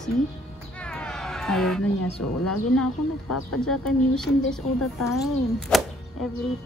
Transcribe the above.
See? Ayaw na niya. So, lagi na ako nagpapadyak. I'm using this all the time. Every